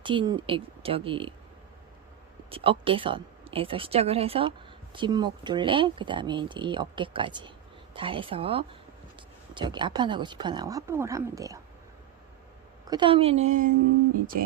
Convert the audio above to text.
저기 어깨선에서 시작을 해서 뒷목 둘레, 그 다음에 이제 이 어깨까지 다 해서 저기 앞판하고 뒷판하고 합봉을 하면 돼요. 그 다음에는 이제.